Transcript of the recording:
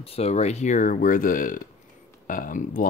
So right here where the